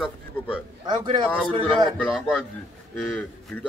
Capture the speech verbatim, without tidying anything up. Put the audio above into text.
Futi ipo paya. Akukwira kabhasikoro. Akuti kuna mablango anzi zvekuti.